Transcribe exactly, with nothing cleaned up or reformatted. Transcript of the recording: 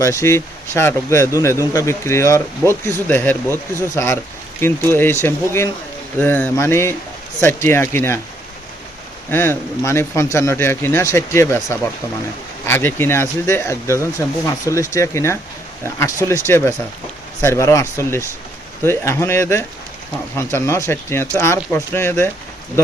বেশি শার্ট এদুন এদুনকা বিক্রি হওয়ার বহুত কিছু দেহের বহুত কিছু সার, কিন্তু এই শ্যাম্পু কিন মানে ষাট টাকা কিনা, হ্যাঁ মানে পঞ্চান্ন টাকা কিনা ষাট টাকা বেচা বর্তমানে। আগে কিনা আছিল যে এক ডজন শ্যাম্পু পাঁচচল্লিশ টাকা কিনা, আটচল্লিশ টাকা বেচা, চার বারো আটচল্লিশ। তো এখন এদে পঞ্চান্ন ষাট টাকা। তো আর প্রশ্ন এদে।